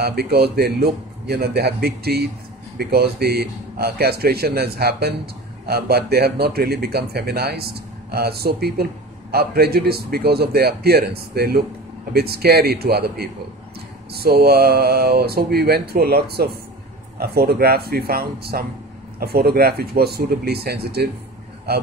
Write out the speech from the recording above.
Because they look, you know, they have big teeth, because the castration has happened, but they have not really become feminized. So people are prejudiced because of their appearance. They look a bit scary to other people. So we went through lots of photographs. We found a photograph which was suitably sensitive.